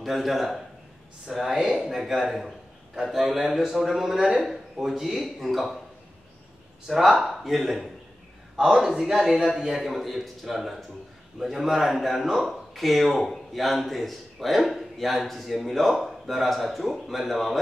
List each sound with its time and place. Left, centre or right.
0.0 s a man's voice: centre
6.9 s a man's voice: centre